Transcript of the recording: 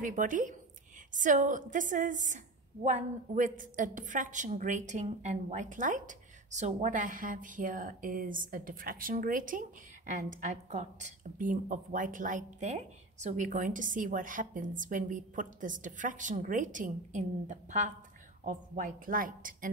Everybody. So this is one with a diffraction grating and white light. So what I have here is a diffraction grating and I've got a beam of white light there. So we're going to see what happens when we put this diffraction grating in the path of white light. And